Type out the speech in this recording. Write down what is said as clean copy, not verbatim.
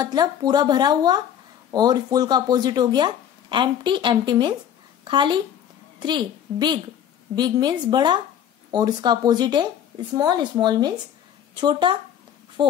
मतलब पूरा भरा हुआ और फुल का अपोजिट हो गया empty, empty means खाली। 3 big, big means बड़ा और उसका अपोजिट है small, small means छोटा। 4।